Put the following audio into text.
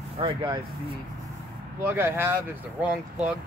All right guys, the plug I have is the wrong plug.